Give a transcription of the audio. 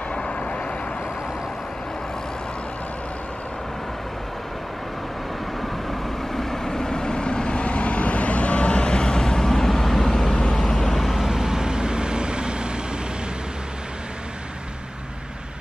(no speech)